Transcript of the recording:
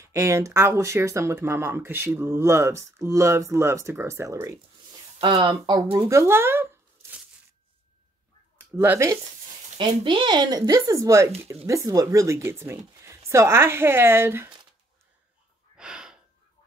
And I will share some with my mom because she loves, loves, loves to grow celery. Arugula. Love it. And then this is what really gets me. So I had